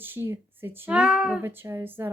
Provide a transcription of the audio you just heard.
Сечі, вибачаюсь, зараз.